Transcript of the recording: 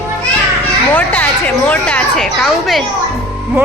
મોટા છે, મોટા છે. કાઉ બેન.